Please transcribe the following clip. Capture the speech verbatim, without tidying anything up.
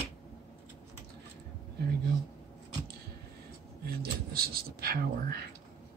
There we go. And then this is the power.